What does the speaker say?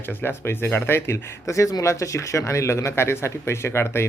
असल्यास पैसे काढता येतील. तसेच मुलांच्या शिक्षण आणि लग्न कार्यासाठी पैसे काढता येईल.